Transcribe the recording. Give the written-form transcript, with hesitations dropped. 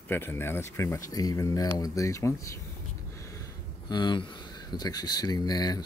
Better now, that's pretty much even now with these ones. It's actually sitting there.